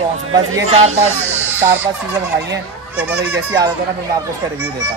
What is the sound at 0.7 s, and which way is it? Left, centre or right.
Speech, centre.